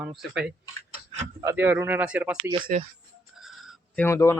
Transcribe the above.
છે ભાઈ. અત્યારે રૂનાના 4-5 થઈ ગયા છે. ભેહું દોવાના.